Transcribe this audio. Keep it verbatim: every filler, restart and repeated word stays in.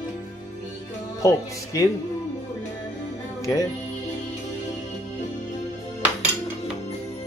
Pork skin. Okay.